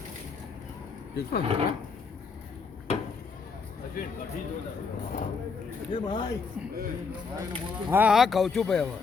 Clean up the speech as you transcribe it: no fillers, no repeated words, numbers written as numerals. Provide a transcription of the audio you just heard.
હા, ખાઉં છું ભાઈ હવે.